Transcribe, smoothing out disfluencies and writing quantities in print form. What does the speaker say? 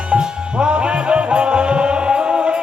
ভাবের।